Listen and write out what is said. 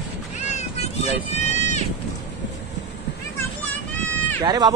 क्या रे बाबू?